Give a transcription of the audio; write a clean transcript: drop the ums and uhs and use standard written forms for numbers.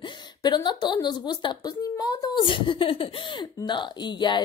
Pero no a todos nos gusta, pues ni modos, ¿no? Y ya.